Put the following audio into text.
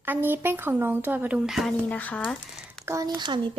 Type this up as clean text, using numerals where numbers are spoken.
อันนี้เป็นของน้องจังหวัดปทุมธานีนะคะ ก็นี่ค่ะมี